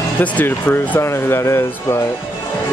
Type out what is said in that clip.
This dude approves. I don't know who that is, but.